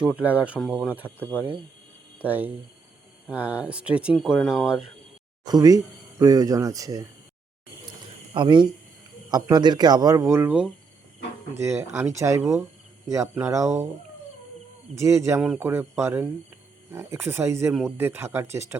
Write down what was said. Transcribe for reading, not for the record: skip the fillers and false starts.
চোট লাগার সম্ভাবনা থাকতে পারে, তাই স্ট্রেচিং করে নেওয়ার খুবই প্রয়োজন আছে। আমি আপনাদেরকে আবার বলবো যে আমি চাইবো যে আপনারাও যে যেমন করে পারেন এক্সারসাইজের মধ্যে থাকার চেষ্টা।